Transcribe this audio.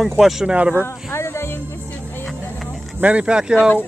One question out of her. Ano na yung question? Ayun, ano mo? Manny Pacquiao.